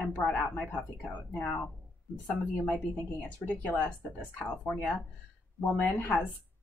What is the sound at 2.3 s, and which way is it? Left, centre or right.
Speech, left.